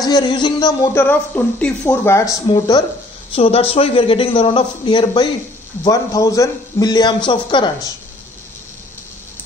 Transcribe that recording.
As we are using the motor of 24 watts motor, so that's why we are getting the round of nearby 1000 milliamps of currents.